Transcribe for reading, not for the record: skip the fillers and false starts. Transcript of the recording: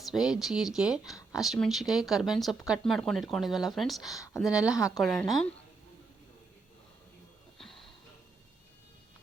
ಸಾಸಿವೆ, ಜೀರಿಗೆ, ಹಸಿಮೆಣ್ಸಿನ್ಕಾಯಿ, ಕರ್ಬೇವಿನ ಸೊಪ್ಪು ಕಟ್ ಮಾಡ್ಕೊಂಡು ಇಟ್ಕೊಂಡಿದ್ವಲ್ಲ ಫ್ರೆಂಡ್ಸ್, ಅದನ್ನೆಲ್ಲ ಹಾಕ್ಕೊಳ್ಳೋಣ.